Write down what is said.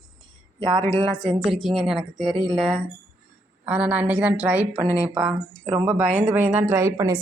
யார் வீட்டிலலாம் செஞ்சுருக்கீங்கன்னு எனக்கு தெரியல. ஆனால் நான் இன்றைக்கி தான் ட்ரை பண்ணினேன்ப்பா. ரொம்ப பயந்து பயந்து தான் ட்ரை பண்ணேன்.